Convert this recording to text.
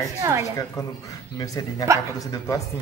Olha. Quando no meu CD, minha capa do CD eu tô assim.